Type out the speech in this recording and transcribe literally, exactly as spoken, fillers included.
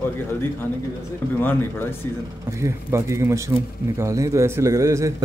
और ये हल्दी खाने की वजह से बीमार नहीं पड़ा इस सीजन। अब ये बाकी के मशरूम निकालें तो ऐसे लग रहा है जैसे।